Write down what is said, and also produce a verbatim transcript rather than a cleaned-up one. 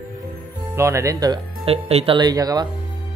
Loa này đến từ Italy nha các bác.